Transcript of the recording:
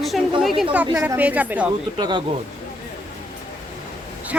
কালেকশনগুলোই কিন্তু আপনারা পেয়ে যাবেন। 70 টাকা গজ।